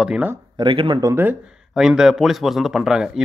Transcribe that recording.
பார்த்தீங்கன்னா ரெக்ரூட்மெண்ட் வந்து இந்த போலீஸ் ஃபோர்ஸ் வந்து பண்ணுறாங்க.